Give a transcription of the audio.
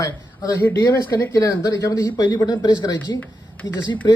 आता हे DMS connect केल्यानंतर याच्यामध्ये ही पहिली बटन प्रेस करायची. ही जशी प्रेस.